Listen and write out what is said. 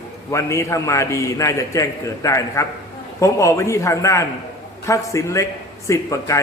วันนี้ถ้ามาดีน่าจะแจ้งเกิดได้นะครับ ผมออกไปที่ทางด้านทักษิณเล็กสิทธิ์ประกาย